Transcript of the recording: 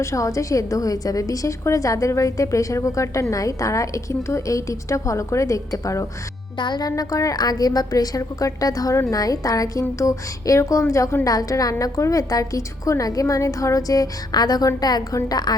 সহজে সেদ্ধ হয়ে যাবে। বিশেষ করে যাদের বাড়িতে প্রেশার কুকারটা নাই তারা কিন্তু এই টিপসটা ফলো করে দেখতে পারো। ডাল রান্না করার আগে বা প্রেশার কুকারটা ধরো নাই, তারা কিন্তু এরকম যখন ডালটা রান্না করবে তার কিছুক্ষণ আগে, মানে ধরো যে আধা ঘন্টা 1 ঘন্টা।